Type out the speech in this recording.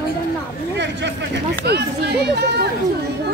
Ma stai zitto.